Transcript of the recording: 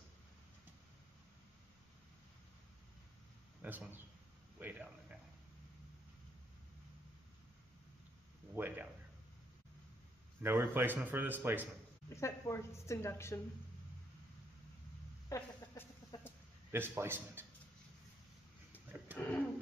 This one's way down there now. Way down there. No replacement for displacement. Except for induction. Displacement. There we go.